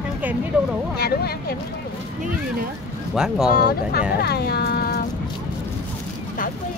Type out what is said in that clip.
Ăn kèm với đu đủ hả? Dạ đúng rồi, ăn kèm với đu đủ. Với cái gì nữa? Quá ngon luôn cả nhà. Tỏi.